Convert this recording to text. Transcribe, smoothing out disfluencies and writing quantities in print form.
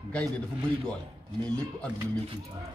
Gaynde dafa bëri doole, mais lépp àdduna nekkul ci moom.